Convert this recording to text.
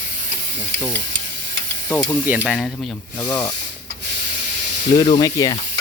โซ่เพิ่งเปลี่ยนไปนะท่านผู้ชม แล้วก็ รื้อดูไหมเกียร์